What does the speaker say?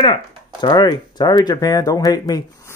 Sorry, sorry, Japan, don't hate me.